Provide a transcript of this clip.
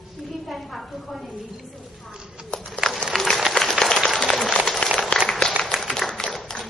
พี่ๆแฟนคลับทุกคนอย่างดีที่สุดค่ะ